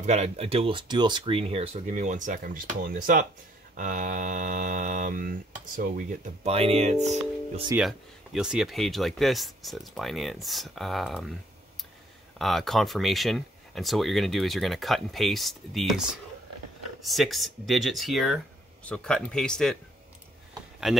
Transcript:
I've got a dual screen here, so give me 1 sec. I'm just pulling this up. So we get the Binance. You'll see a page like this. It says Binance confirmation. And so what you're going to do is you're going to cut and paste these 6 digits here. So cut and paste it. And